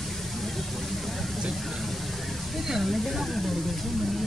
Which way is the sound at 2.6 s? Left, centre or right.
Centre.